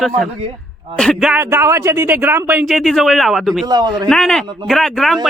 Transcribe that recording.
गावाच्या तिथे ग्रामपंचायतीजवळ लावा तुम्ही. इथं लावा जरा, नाही नाही, ग्राम.